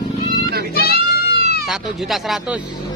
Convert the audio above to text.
1.100.000.